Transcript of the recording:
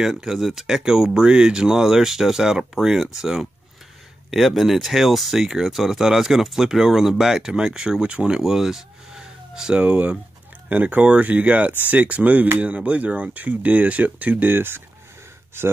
Because it's Echo Bridge and a lot of their stuff's out of print. So, yep, and it's Hellseeker. That's what I thought. I was going to flip it over on the back to make sure which one it was. So, and of course, you got 6 movies, and I believe they're on 2 discs. Yep, 2 discs. So,